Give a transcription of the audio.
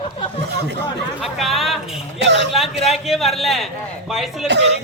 அக்கா, எங்களுக்கெல்லாம் கிராக்கியே வரல. வயசுல பெரிய.